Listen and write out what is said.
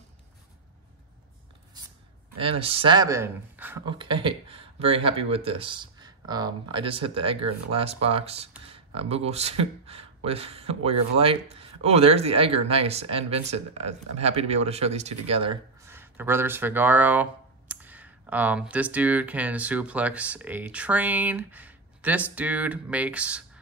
And a Sabin. Okay, very happy with this. I just hit the Edgar in the last box. Moogle suit with Warrior of Light. Oh, there's the Edgar. Nice. And Vincent. I'm happy to be able to show these two together. The Brothers Figaro. This dude can suplex a train. This dude makes